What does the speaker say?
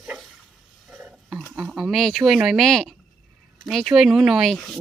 เอาแม่ช่วยหน่อยแม่ แม่ช่วยหนูหน่อย